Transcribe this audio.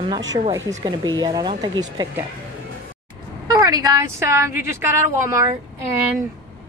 I'm not sure what he's going to be yet. I don't think he's picked it. Alrighty guys, so you just got out of Walmart and